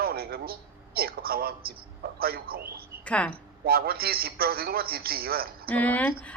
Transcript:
านี่ก็มี เขาว่าสิพายุเข้า ค่ะ จากวันที่ 10 ไปถึงวันที่ 14 ว่า อืม